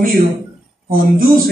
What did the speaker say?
Unidos conduce.